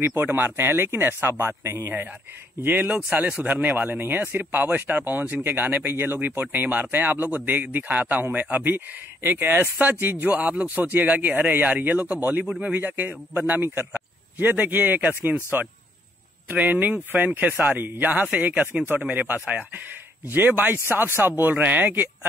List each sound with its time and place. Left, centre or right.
0.0 s speech: right
2.6 s speech: right
12.4 s speech: centre
12.7 s speech: right
16.4 s speech: right